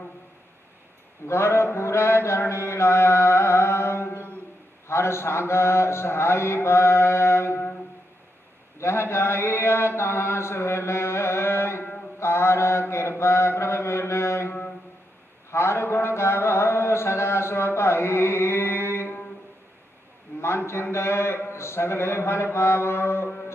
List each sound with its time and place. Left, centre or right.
1.2 s mantra: left
4.8 s a man's voice: left
8.7 s a sound: left
12.2 s mantra: left
15.5 s a sound: left
20.3 s a man's voice: left